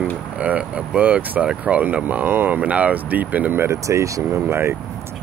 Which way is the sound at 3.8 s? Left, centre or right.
Right.